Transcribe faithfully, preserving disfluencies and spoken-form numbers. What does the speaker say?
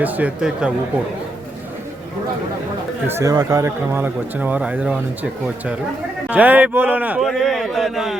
చేస్తే ఇట్లా ఊకోరు. ఈ సేవా కార్యక్రమాలకు వచ్చిన వారు హైదరాబాద్ నుంచి ఎక్కువ వచ్చారు. జై బోలోనా.